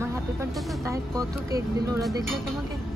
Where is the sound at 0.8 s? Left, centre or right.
Centre.